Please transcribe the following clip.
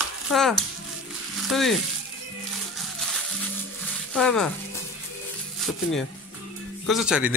Ah, sta lì. Guarda. Sta più niente. Cosa c'è lì?